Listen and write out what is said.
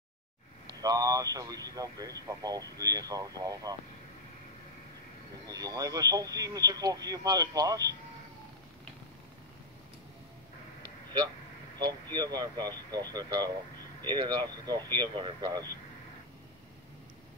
Ja, zo is het ook best. Papa Alpha 3 en Hotel Alpha. Jongen, jongen, waar stond hij met zijn klokje op Marktplaats? Ja, van via Marktplaats gekocht, Karel. Inderdaad gekocht via Marktplaats.